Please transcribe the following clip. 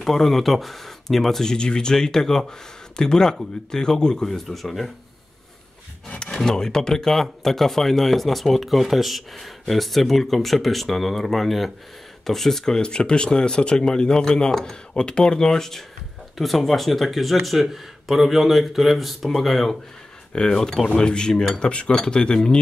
Sporo, no to nie ma co się dziwić, że i tych buraków, tych ogórków jest dużo, nie? No i papryka taka fajna jest na słodko, też z cebulką, przepyszna. No normalnie to wszystko jest przepyszne. Soczek malinowy na odporność. Tu są właśnie takie rzeczy porobione, które wspomagają odporność w zimie. Jak na przykład tutaj ten.